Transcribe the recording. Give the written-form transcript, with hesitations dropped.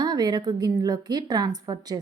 వేరొక గిన్నెలోకి ట్రాన్స్ఫర్.